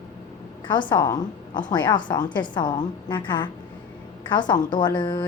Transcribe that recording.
เข้า2ออกหวยออก272นะคะ เข้า2ตัวเลย